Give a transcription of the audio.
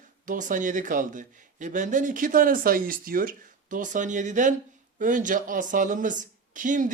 97 kaldı. Benden iki tane sayı istiyor. 97'den önce asalımız kimdi?